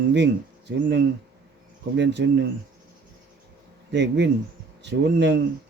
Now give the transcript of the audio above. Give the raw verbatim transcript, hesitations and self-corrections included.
วิ่งศูนย์หนึ่ง กบเรียนศูนย์หนึ่ง เลขวิ่งศูนย์หนึ่ง